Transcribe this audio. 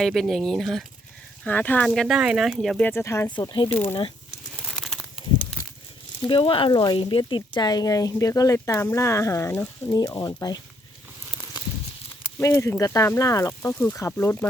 เป็นอย่างนี้นะคะ หาทานกันได้นะ เดี๋ยวเบียร์จะทานสดให้ดูนะ เบียร์ว่าอร่อย เบียร์ติดใจไง เบียร์ก็เลยตามล่าหาเนาะ นี่อ่อนไป ไม่ได้ถึงกับตามล่าหรอก ก็คือขับรถมา